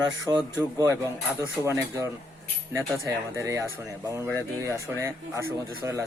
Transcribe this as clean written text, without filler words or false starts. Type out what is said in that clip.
সৎ, যোগ্য এবং আদর্শবান একজন নেতা চাই আমাদের এই আসনে, ব্রাহ্মণবাড়িয়া 2 আসনে আশুগঞ্জ সরাইল।